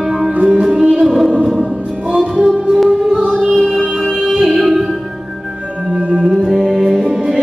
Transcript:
海の男に。